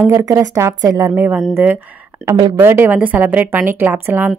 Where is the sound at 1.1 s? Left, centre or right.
Right.